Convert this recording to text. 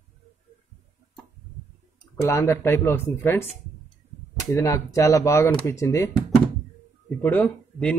ఒక లాందర్ టైప్లో వస్తుంది ఫ్రెండ్స్. ఇది నాకు చాలా బాగా అనిపించింది. ఇప్పుడు దీన్ని